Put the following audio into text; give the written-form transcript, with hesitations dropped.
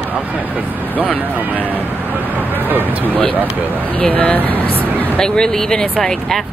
I'm saying, because going now, man, it's gonna be too much, I feel like. Yeah. Like, we're leaving, it's like after.